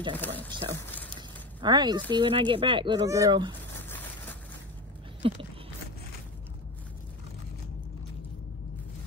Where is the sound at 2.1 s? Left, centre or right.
Centre.